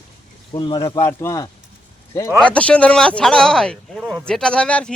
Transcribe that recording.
কোন মাঠে পার তোমার? কত সুন্দর মাছ ছাড়া হয়, যেটা যাবে আর।